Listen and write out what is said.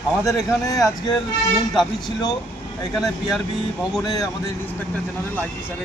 আমাদের এখানে আজকের মূল দাবি ছিল, এখানে পিআরবি ভবনে আমাদের inspector general IP স্যারের।